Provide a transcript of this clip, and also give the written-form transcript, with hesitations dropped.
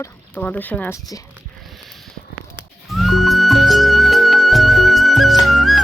তোমাদের সঙ্গে আসছি।